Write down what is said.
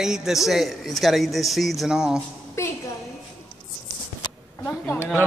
Eat this. It's got to eat the seeds and all. Big guys.